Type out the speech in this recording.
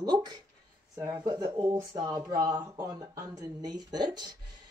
Look. So I've got the All-Star bra on underneath it.